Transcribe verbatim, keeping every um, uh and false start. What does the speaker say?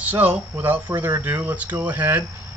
So without further ado, let's go ahead.